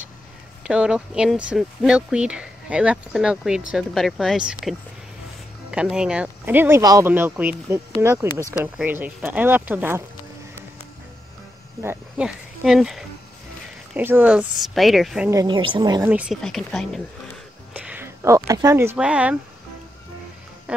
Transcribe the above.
total, and some milkweed. I left the milkweed so the butterflies could come hang out. I didn't leave all the milkweed. The milkweed was going crazy, but I left enough. But yeah, and there's a little spider friend in here somewhere. Let me see if I can find him. Oh, I found his web. I